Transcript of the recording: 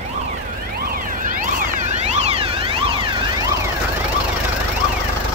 (no speech)